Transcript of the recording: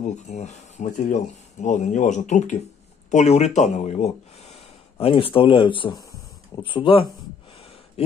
Материал, ладно, неважно, трубки полиуретановые, вот. Они вставляются вот сюда. И